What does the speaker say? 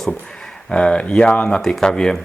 Ja na tej kawie